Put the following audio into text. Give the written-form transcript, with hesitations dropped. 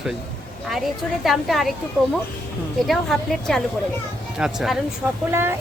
আর এঁচোড়ের দামটা আরেকটু কমুক, এটাও হাফ প্লেট চালু করে দেবো। আচ্ছা। কারণ সফলা।